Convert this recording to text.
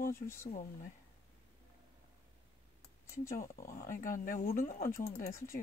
도와줄 수가 없네. 진짜, 그러니까 내가 모르는 건 좋은데 솔직히.